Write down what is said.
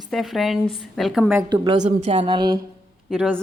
నమస్తే friends, welcome back to Blossom channel. ఈరోజు